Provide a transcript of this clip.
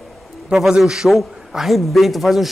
Pra fazer o show, arrebenta, faz um